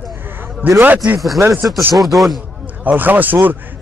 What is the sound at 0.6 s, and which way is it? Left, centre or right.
Speech, right.